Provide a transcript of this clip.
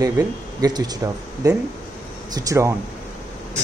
Will get switched off, then switched on.